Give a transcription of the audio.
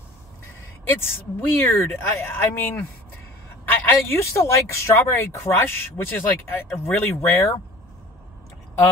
It's weird. I mean, I used to like Strawberry Crush, which is like really rare.